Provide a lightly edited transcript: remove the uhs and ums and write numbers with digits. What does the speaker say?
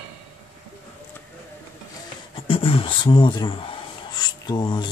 Смотрим, что у нас.